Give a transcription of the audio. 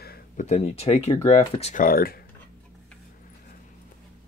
But then you take your graphics card.